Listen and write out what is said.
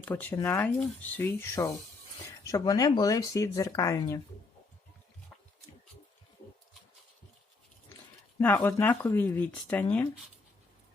Починаю свій шов, щоб вони були всі дзеркальні. На однаковій відстані.